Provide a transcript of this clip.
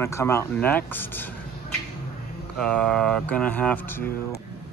Gonna come out next. Gonna have to.